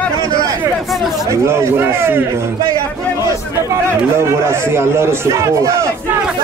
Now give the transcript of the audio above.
I love what I see, man. I love what I see. I love the support.